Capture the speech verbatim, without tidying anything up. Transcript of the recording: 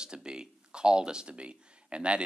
To be, called us to be, and that